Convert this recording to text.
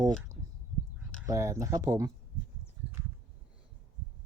6 8 นะครับผม